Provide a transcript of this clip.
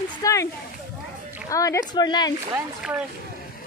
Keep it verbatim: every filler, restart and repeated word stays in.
Turn. Oh, that's for Lance. Lance first.